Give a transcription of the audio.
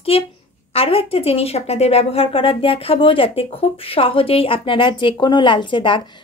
আরও একটা জিনিস আপনাদের ব্যবহার করার দেখাবো, যাতে খুব সহজেই আপনারা যে কোনো লালচে দাগ